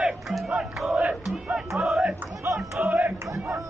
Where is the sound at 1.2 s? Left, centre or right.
Centre.